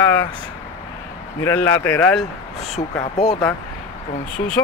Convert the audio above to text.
Mira el lateral, su capota con su